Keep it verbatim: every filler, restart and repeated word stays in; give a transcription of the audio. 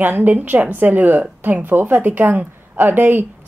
Ảnh đến trạm xe lửa thành phố Vatican. Ở đây,